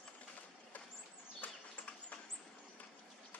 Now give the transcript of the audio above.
(no speech)